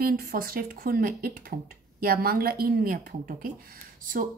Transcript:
Min forskrift kun med et punkt. Jeg mangler en mere punkt, okay? Så.